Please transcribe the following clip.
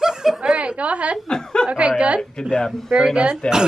All right, go ahead. Okay, good. All right, All right, good dab. Very good. Very nice dab.